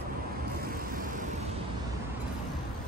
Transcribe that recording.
(no speech)